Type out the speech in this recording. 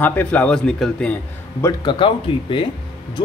पे फ्लावर्स निकलते हैं। But cacao tree पे जो